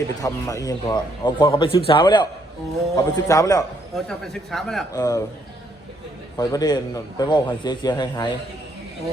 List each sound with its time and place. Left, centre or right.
0.2 s a man's voice: centre
3.9 s speech: centre
4.9 s a man's voice: centre
6.3 s a man's voice: centre